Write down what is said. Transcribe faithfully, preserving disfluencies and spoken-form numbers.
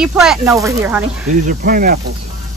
You planting over here, honey? These are pineapples.